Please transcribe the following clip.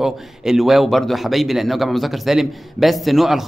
الواو برضو يا حبايبي لأنه جمع مذكر سالم، بس نوع.